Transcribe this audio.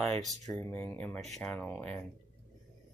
Live streaming in my channel and.